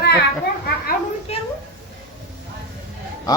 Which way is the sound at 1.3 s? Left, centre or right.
Centre.